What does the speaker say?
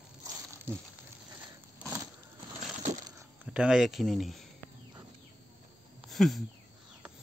Nih. Kadang kayak gini nih.